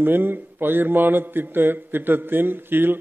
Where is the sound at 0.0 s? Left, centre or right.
Right.